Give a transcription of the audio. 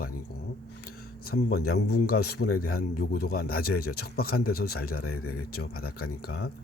아니고. 3번 양분과 수분에 대한 요구도가 낮아야죠. 척박한 데서 잘 자라야 되겠죠. 바닷가니까.